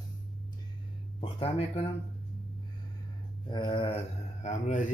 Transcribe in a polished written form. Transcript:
پخته می‌کنم. همراه.